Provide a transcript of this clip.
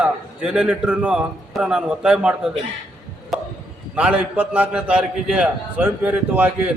ಜೈಲಲ್ಲಿಟ್ಟರು ನಾನು ಒತ್ತಾಯ ಮಾಡ್ತಾ ಇದ್ದೇನೆ. ನಾಳೆ 24ನೇ ತಾರೀಕಿಗೆ ಸ್ವಯಂ ಪ್ರೇರಿತವಾಗಿ.